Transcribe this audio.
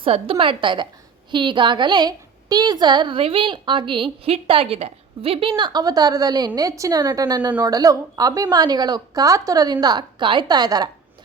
ಸದ್ದು ಮಾಡ್ತಾ ಇದೆ. ಈಗಾಗಲೇ ಟೀಸರ್ ರಿವೀಲ್ ಆಗಿ ಹಿಟ್ ಆಗಿದೆ. ವಿಭಿನ್ನ ಅವತಾರದಲ್ಲಿ ನೆಚ್ಚಿನ ನಟನನ್ನು ನೋಡಲು ಅಭಿಮಾನಿಗಳು ಕಾತುರದಿಂದ ಕಾಯ್ತಾ ಇದ್ದಾರೆ.